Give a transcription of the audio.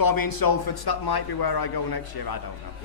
I'll be in Salford, so that might be where I go next year. I don't know.